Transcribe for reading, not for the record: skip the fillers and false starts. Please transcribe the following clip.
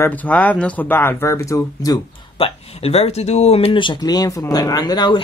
Verb to have، ندخل بقى على ال verb to do. طيب، ال verb to do منه شكلين في الموضوع. طيب، عندنا أول.